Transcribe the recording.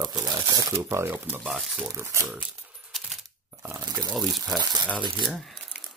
For last. Actually, we'll probably open the box order first. Get all these packs out of here.